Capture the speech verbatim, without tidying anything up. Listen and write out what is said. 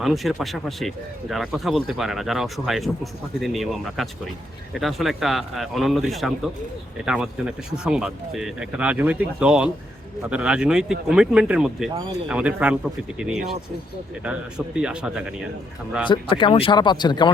মানুষের পাশাপাশি যারা কথা বলতে পারে না, যারা অসহায়, এসব পশু পাখিদের নিয়েও আমরা কাজ করি। এটা আসলে একটা আহ, অনন্য দৃষ্টান্ত। এটা আমাদের জন্য একটা সুসংবাদ যে একটা রাজনৈতিক দল তাদের রাজনৈতিক কমিটমেন্টের মধ্যে আমাদের প্রাণ প্রকৃতিকে নিয়ে এসেছে। এটা সত্যি আশা জাগা নিয়ে আমরা স্যার, কেমন সাড়া পাচ্ছেন, কেমন?